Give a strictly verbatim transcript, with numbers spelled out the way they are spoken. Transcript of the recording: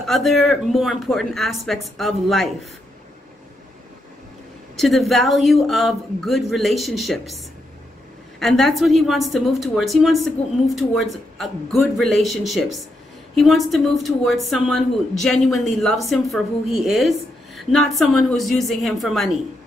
Other more important aspects of life, to the value of good relationships. And that's what he wants to move towards. He wants to move towards uh, good relationships. He wants to move towards someone who genuinely loves him for who he is, not someone who's using him for money.